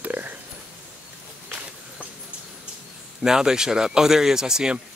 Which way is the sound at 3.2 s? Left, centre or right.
Centre.